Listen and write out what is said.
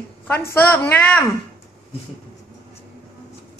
คอนเฟิร์มงาม